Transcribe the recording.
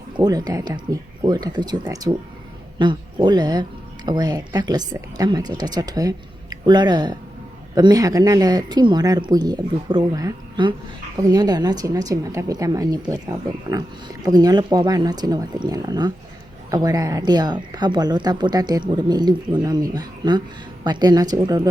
ကိုလေတာတာကွီကိုတတူချူတာချူနော်ကိုလေအဝဲတက်လစတမချတချထွဲဦးလာတော့ပမေဟာကနလေထွီမောရာပူကြီးအဘူပရိုပါနော်ပကညတော့နော်ချင်နော်ချင်မတပိတမအနိပွေတော့ပေါ့နော်ပကညလပေါ်ပါနော်ချင်တော့တင်ညလောနော်အဝရဒီဖဘောလိုတပုတတဲ့ဘူမေလူဘူးနော်မီပါနော်ဝတ်တဲ့နော်ချူတော့။